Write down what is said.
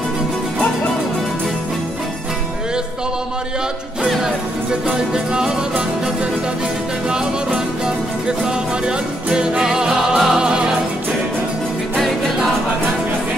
Estaba María Chuchena, sentadita en la barranca, sentadita en la barranca, estaba María Chuchena. Estaba María Chuchena, sentadita en la barranca.